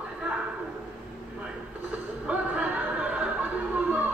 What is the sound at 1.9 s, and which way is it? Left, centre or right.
Music, right.